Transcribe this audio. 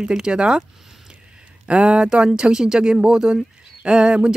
될지어다. 또한 정신적인 모든 문제.